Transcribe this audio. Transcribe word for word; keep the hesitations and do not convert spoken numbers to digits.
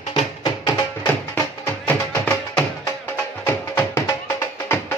(no speech)